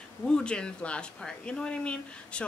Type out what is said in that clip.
Woojin's last part, you know what I mean? So